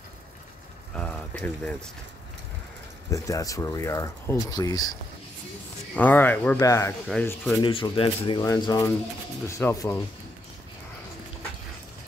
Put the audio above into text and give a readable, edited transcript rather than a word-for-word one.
Convinced that that's where we are. Hold, please. All right, we're back. I just put a neutral density lens on the cell phone.